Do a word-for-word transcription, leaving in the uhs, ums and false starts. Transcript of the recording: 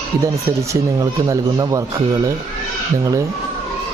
ഇതനുസരിച്ച് നിങ്ങൾക്ക് നൽകുന്ന വർക്കുകൾ നിങ്ങൾ.